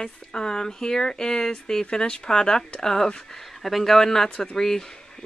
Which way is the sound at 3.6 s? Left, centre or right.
Centre.